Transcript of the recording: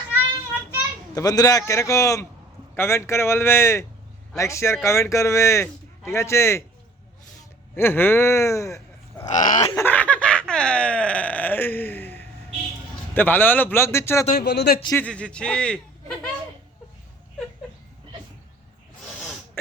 তো বন্ধুরা, কিরকম কমেন্ট করে বলবে, like share comment করবে, ঠিক আছে? তো ভালো ভালো ব্লগ দিচ্ছ না তুমি বন্ধুদের? ছি ছি ছি ছি।